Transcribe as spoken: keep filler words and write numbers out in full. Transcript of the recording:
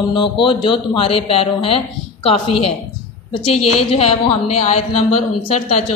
मोमिनों को जो तुम्हारे पैरों है काफ़ी है। बच्चे, ये जो है वो हमने आयत नंबर उनसठ।